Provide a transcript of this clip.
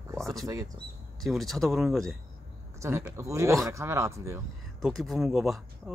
와, 세겠죠. 지금 우리 쳐다보는 거지? 그렇잖아요. 우리가 아니라 카메라 같은데요. 도끼 품은 거 봐.